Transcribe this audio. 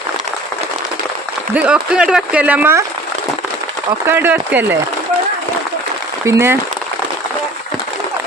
ഇത് ഒക്കെ ഇങ്ങോട്ട് വെക്കല്ലേ അമ്മ? ഒക്കെ ഇങ്ങോട്ട് വെക്കല്ലേ? പിന്നെ.